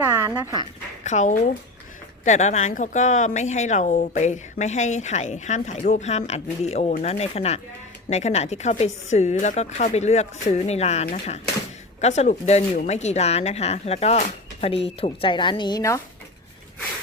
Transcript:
ร้านนะคะเขา แต่ละร้านเขาก็ไม่ให้เราไปไม่ให้ถ่ายห้ามถ่ายรูปห้ามอัดวิดีโอนะในขณะที่เข้าไปซื้อแล้วก็เข้าไปเลือกซื้อในร้านนะคะ ก็สรุปเดินอยู่ไม่กี่ร้านนะคะ แล้วก็พอดีถูกใจร้านนี้เนาะ